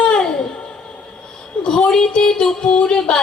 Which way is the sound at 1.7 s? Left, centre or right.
Centre.